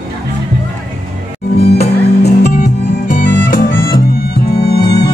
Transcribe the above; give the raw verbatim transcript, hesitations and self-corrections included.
(no speech)